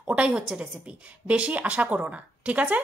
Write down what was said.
ওটাই হচ্ছে রেসিপি। বেশি আশা করো না, ঠিক আছে?